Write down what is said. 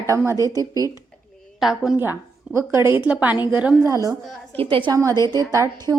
ताटामध्ये ते पीठ टाकून घ्या व कढईतलं पाणी गरम झालं की त्याच्यामध्ये ते ताट ठेवून.